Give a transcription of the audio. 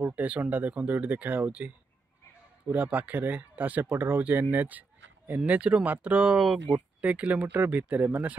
ଷ୍ଟେସନଟା ଦେଖନ୍ତୁ, ଏଇଠି ଦେଖାଯାଉଛି ପୁରା ପାଖରେ। ତା ସେପଟେ ରହୁଛି NH। NHରୁ ମାତ୍ର 1 କିଲୋମିଟର ଭିତରେ, ମାନେ।